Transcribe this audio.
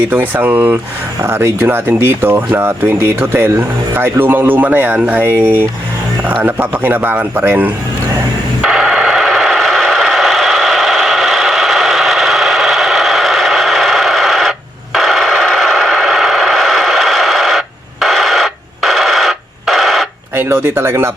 Itong isang radio natin dito na 28 Hotel, kahit lumang-luma na yan ay napapakinabangan pa rin. Ayun Lodi, talagang.